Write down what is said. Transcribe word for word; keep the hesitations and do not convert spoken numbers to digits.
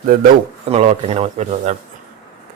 ഇത് ദൗ എന്നുള്ള വാക്ക് ഇങ്ങനെ വരുന്നതാണ്.